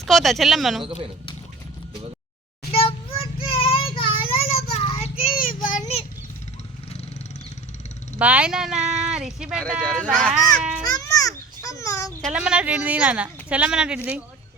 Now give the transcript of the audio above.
కోతా చెల్లమ్మను. బాయ్ నాన్న, రిషి బేటా, బాయ్. చెల్లమ్మ నాటు ఇటుది నాన్న, చెల్లమ్మ నాటు ఇటుది.